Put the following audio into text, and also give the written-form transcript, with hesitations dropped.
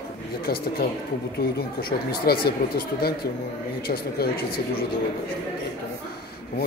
Якась така побутує думка, що адміністрація проти студентів, ну, мені, чесно кажучи, це дуже дивовижно. Тому